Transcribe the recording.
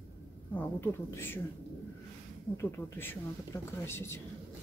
А, вот тут вот еще. Вот тут вот еще надо прокрасить.